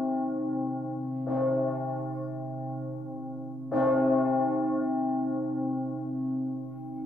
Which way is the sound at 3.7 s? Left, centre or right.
Right.